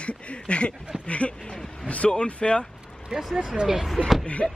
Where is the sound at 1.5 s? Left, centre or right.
Centre.